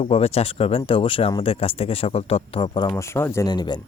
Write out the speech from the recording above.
ভাবে চাষ করবেন তো অবশ্যই আমাদের কাছ থেকে সকল তথ্য পরামর্শ জেনে নেবেন।